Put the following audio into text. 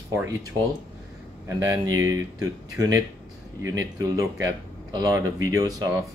for each hole, and then you to tune it, you need to look at a lot of the videos of